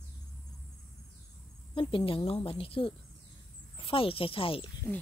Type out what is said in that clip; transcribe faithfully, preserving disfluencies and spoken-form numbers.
มันเป็นอย่างน้องบัดนี้คือ ไฟไข่ๆนี่